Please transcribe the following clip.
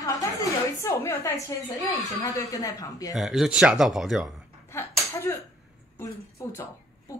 好，但是有一次我没有带牵绳，因为以前他都会跟在旁边，哎，就吓到跑掉了。他就不走，不。